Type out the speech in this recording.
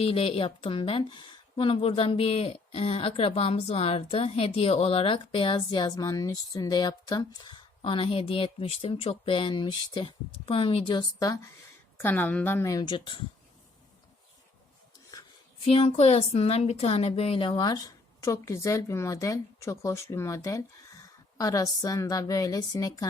İle yaptım ben. Bunu buradan bir akrabamız vardı. Hediye olarak beyaz yazmanın üstünde yaptım. Ona hediye etmiştim. Çok beğenmişti. Bunun videosu da kanalımda mevcut. Fiyonk oyasından bir tane böyle var. Çok güzel bir model. Çok hoş bir model. Arasında böyle sinek